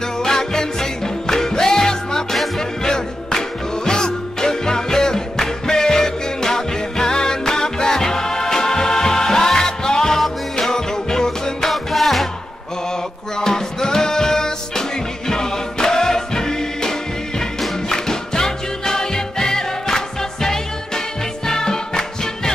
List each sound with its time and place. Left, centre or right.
0.2 s music: centre
11.7 s music: centre
13.4 s music: centre